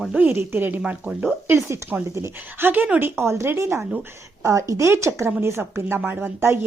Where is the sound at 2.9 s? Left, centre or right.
Right.